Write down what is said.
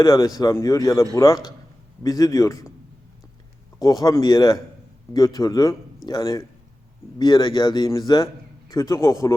Aleyhisselam diyor ya da Burak bizi diyor kokan bir yere götürdü. Yani bir yere geldiğimizde kötü kokulu.